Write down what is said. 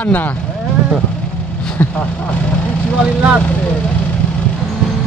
Anna. Ci vuole il latte.